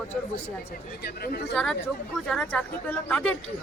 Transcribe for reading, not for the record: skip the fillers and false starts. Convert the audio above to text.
বছর বসে আছে, কিন্তু যারা যোগ্য, যারা চাকরি পেল তাদের কি?